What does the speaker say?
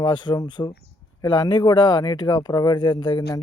Washrooms ఇలా అన్నీ కూడా నీట్గా ప్రొవైడ్ చేయడం జరిగిందండి.